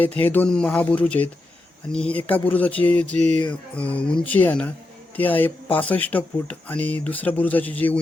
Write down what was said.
हे दोन महाबुरुज आहेत आणि एका बुरुजाची जी उंची आहे ना ती आहे 65 फूट आणि दुसऱ्या बुरुजाची जी.